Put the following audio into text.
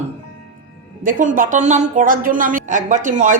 দেখুন, বাটার নান করার জন্য আমি এক বাটি ময়দা।